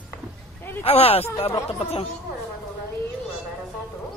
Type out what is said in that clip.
Awas, tabrak tempat sampah.